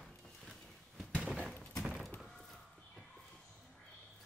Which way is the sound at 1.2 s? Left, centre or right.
Centre.